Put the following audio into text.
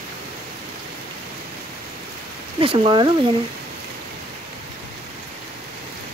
Biasa ngono ya.